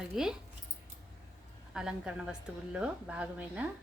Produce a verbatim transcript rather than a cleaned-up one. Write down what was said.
అలాగే అలంకరణ వస్తువుల్లో భాగమైన.